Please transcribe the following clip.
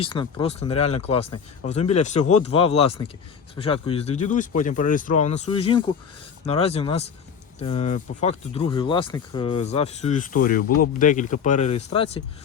Дійсно, просто нереально класний. Автомобіля всього два власники. Спочатку їздив дідусь, потім перереєстрував на свою жінку. Наразі у нас по факту другий власник за всю історію. Було б декілька перереєстрацій.